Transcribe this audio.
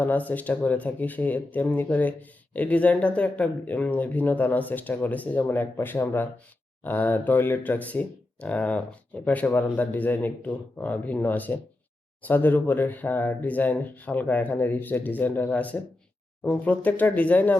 আনার চেষ্টা করে থাকি, সেই তেমনি করে এই ডিজাইনটাতে একটা ভিন্নতা আনার চেষ্টা করেছি। যেমন এক পাশে আমরা টয়লেট রাখছি, এপাশে বারান্দার ডিজাইন একটু ভিন্ন আছে। ছাদের উপরে ডিজাইন হালকা এখানে রিপসের ডিজাইন রাখা আছে এবং প্রত্যেকটা ডিজাইন।